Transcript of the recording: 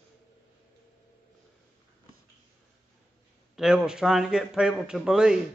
Devil's trying to get people to believe.